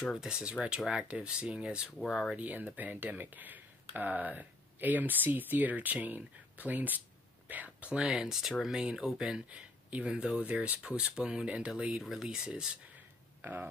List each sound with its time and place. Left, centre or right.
0.0 s speech: centre
0.3 s speech: centre
2.0 s speech: centre
2.3 s speech: right
8.2 s speech: centre
9.5 s a sound: right
10.0 s speech: centre
10.4 s speech: right
10.8 s speech: centre
12.0 s speech: centre
12.3 s speech: centre
13.4 s speech: right